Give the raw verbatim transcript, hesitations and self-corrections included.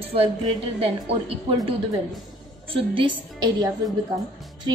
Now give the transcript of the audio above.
Were greater than or equal to the value. So this area will become three.